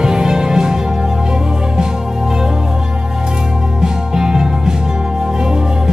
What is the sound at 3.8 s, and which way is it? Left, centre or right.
Music, centre.